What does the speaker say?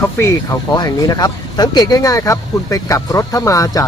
Coffee เขาค้อแห่งนี้นะครับ สังเกตง่ายๆครับ คุณไปกลับรถถ้ามาจาก